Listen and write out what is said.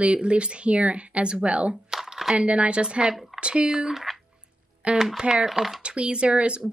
Lives here as well. And then I just have two pair of tweezers.